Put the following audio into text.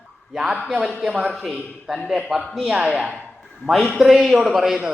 യാജ്ഞവൽക്യ മഹർഷി തന്റെ പത്നിയായ മൈത്രേയിയോട് പറയുന്നത്.